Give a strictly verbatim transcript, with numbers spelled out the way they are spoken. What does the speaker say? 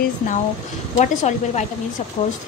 Now, water soluble vitamins, of course.